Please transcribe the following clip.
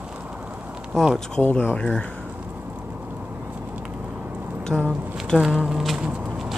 Oh, it's cold out here. Dun, dun.